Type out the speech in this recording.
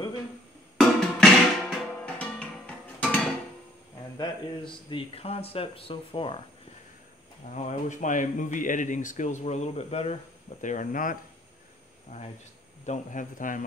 Moving. And that is the concept so far. I wish my movie editing skills were a little bit better, but they are not. I just don't have the time.